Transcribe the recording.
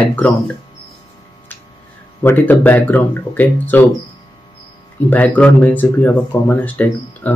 Background. What is the background? Okay, so background means if you have a common hashtag,